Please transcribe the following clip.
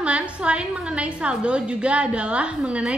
Selain mengenai saldo juga adalah mengenai